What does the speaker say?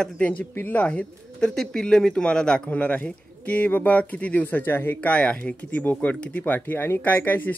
आता त्यांची पिल्लं आहेत, तर ते पिल्लं मी तुम्हाला दाखवणार आहे की बाबा किती दिवसाचे आहे, काय आहे, किती बोकड, किती पाठी आणि काय काय.